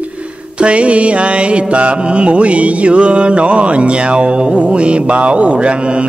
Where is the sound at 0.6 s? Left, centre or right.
Right.